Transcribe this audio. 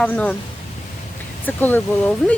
Це коли було в